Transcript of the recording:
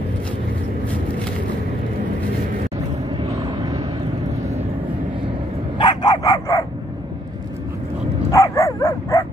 (no speech)